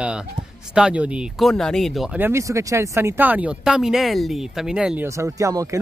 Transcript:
Stadio di Cornaredo. Abbiamo visto che c'è il sanitario Taminelli. Taminelli lo salutiamo anche